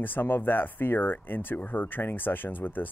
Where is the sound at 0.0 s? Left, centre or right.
Left.